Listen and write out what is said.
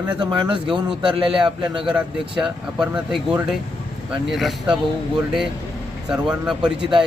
करण्याचा मानस घेऊन उतरलेल्या आपल्या नगराध्यक्षा अपर्णाताई गोरडे, माननीय दत्ताभाऊ गोरडे सर्वांना परिचित आहे.